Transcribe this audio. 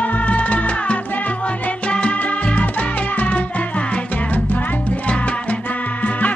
(no speech)